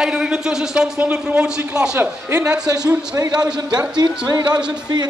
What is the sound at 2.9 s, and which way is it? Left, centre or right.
A man's voice, right.